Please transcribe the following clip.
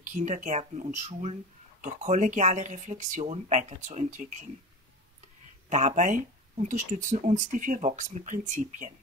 Kindergärten und Schulen durch kollegiale Reflexion weiterzuentwickeln. Dabei unterstützen uns die vier Voxme-Prinzipien.